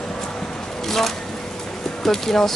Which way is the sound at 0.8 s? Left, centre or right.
Centre.